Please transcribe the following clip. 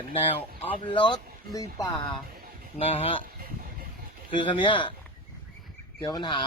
แนวออฟโรดลุยป่านะฮะ คือคันนี้ เจอปัญหา